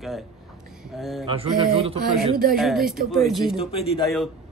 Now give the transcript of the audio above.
Que é Ajude, ajuda, eu tô perdido. Ajuda, ajuda, estou perdido. tipo isso, Estou perdido. Aí eu.